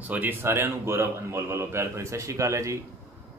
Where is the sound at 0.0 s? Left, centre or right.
Right.